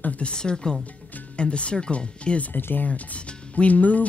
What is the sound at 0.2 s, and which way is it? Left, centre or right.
Speech, left.